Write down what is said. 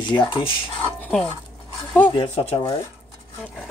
Is there such a word?